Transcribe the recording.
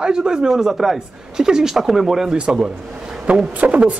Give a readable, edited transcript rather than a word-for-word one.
Mais de 2000 anos atrás. O que que a gente está comemorando isso agora? Então, só para você.